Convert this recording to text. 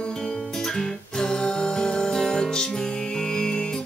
Touch me.